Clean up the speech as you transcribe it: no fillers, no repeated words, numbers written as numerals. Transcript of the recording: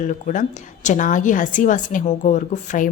ಕೂಡ ಚೆನ್ನಾಗಿ ಹಸಿ ವಾಸನೆ ಹೋಗೋವರೆಗೂ ಫ್ರೈ.